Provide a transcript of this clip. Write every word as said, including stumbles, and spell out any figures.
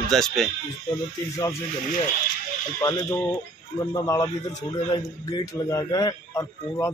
इस पे? इस पर तो तीन साल से करी है और पहले तो गंदा नाला भी इधर छोड़े था, गेट लगा के और पूरा।